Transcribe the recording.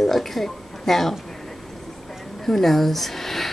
Okay, now, who knows?